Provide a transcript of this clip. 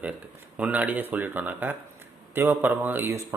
பேருக்கு. முன்னாடியே சொல்லிட்டோம்னாக்கா தேவைப்படுறவங்க யூஸ்.